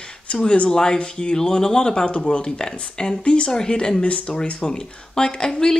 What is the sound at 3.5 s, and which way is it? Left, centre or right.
Speech, left.